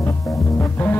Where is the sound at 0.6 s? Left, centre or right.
Left.